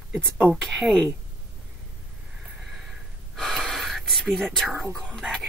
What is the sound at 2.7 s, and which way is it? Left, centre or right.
Gasp, centre.